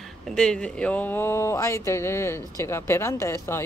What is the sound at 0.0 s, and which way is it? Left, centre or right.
Speech, centre.